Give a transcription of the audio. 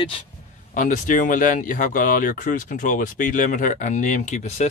On the steering wheel then, you have got all your cruise control with speed limiter and lane keep assist.